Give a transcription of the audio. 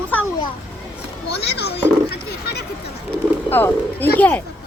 조상우야. 원에서 우리 같이 활약했잖아. 어, 이게.